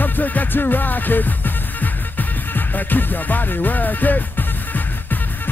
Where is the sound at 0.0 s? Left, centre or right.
Left.